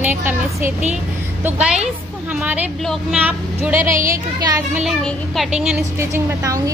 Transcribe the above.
कमीज सी थी। तो गाइस हमारे ब्लॉग में आप जुड़े रहिए क्योंकि आज मैं लहंगे की cutting and stitching बताऊंगी।